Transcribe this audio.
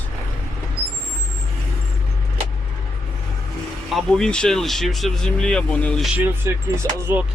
Або він ще лишився в землі, або не лишився якийсь азот.